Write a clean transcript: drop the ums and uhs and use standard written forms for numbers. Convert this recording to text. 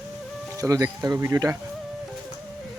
চলো দেখতে থাকো ভিডিওটা।